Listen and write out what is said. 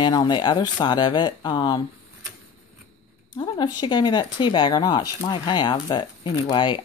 And on the other side of it, I don't know if she gave me that tea bag or not. She might have, but anyway,